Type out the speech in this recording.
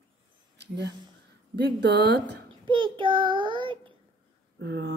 Yeah. Big dot. Big dot.